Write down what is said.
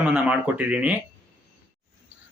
ಅನ್ನ ಮಾಡಿಕೊಟ್ಟಿದ್ದೀನಿ.